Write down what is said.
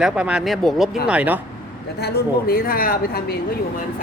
แล้วประมาณเนี้ยบวกลบนิดหน่อยเนาะ แต่ถ้ารุ่นพวกนี้ถ้าเอาไปทำเองก็อยู่ประมาณ